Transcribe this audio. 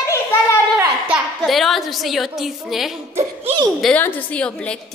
They don't want to see your teeth, ne? They don't want to see your black teeth.